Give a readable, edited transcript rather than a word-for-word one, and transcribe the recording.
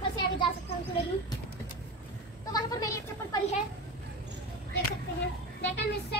से आगे जा सकता हूँ कि नहीं। तो वहाँ पर मेरी एक चप्पल पड़ी है, देख सकते हैं। लेकिन इससे।